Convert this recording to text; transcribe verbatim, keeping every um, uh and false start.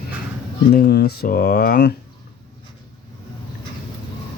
หนึ่งสอง